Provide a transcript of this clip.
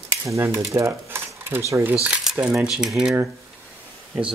And then the depth, or sorry, this dimension here is